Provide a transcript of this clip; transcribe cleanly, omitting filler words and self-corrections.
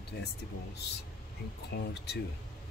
Vegetables and corn too.